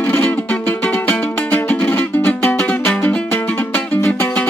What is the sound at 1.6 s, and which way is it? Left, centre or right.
Music, left.